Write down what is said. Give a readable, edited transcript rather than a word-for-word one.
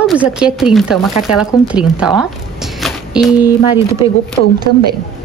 Ovos aqui é 30, uma cartela com 30, ó. E marido pegou pão também.